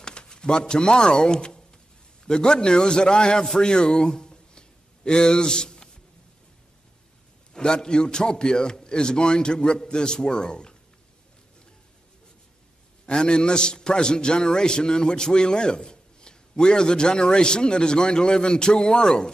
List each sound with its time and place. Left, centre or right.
0.0 s a man's voice: left
3.5 s a sound: left
7.5 s a man's voice: centre
13.0 s a man's voice: left